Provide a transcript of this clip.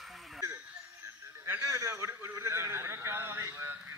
രണ്ട്.